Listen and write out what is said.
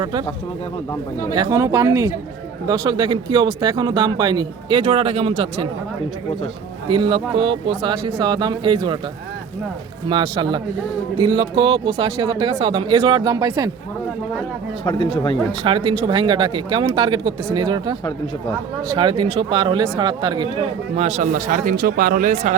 জোড়াটার? কাস্টমারকে এখন দাম পাইনি। এখনো পাননি। দর্শক দেখেন কি অবস্থা, এখনো দাম পায়নি। এই জোড়াটা কেমন চাচ্ছেন? 385। 3,85,000 চাওয়া দাম এই জোড়াটা। মাশাল্লাহ, 3,85,000 টাকা চাওয়া দাম। এই জোড়ার দাম পাইছেন? 350 ভাঙে। 350 ভাঙ্গা ডাকে। কেমন টার্গেট করতেছেন এই জোড়াটা? 350 পার। 350 পার হলে ছাড়ার টার্গেট। মাশাল্লাহ, 350 পার হলে ছাড়া।